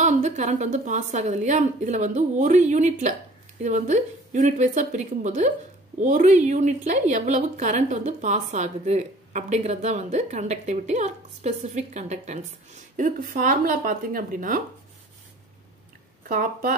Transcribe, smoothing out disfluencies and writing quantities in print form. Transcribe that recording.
வந்து கரண்ட் வந்து பாஸ் ஆகுது இல்லையா? இதில் வந்து ஒரு யூனிட்ல, இது வந்து யூனிட் வைஸாக பிரிக்கும்போது ஒரு யூனிட்ல எவ்வளவு கரண்ட் வந்து பாஸ் ஆகுது அப்படிங்கிறது தான் வந்து conductivity R specific conductance. இதுக்கு ஃபார்முலா பார்த்தீங்க அப்படின்னா காப்பா.